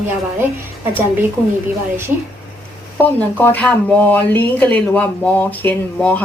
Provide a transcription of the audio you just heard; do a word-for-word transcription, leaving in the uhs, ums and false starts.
ရပါတယ်အကြံပေးကူညီပေးပါတယ်ရှင် ป้อมนั้นก็ถ้ามอลิงก็เลยหรือว่ามอเคนมอ။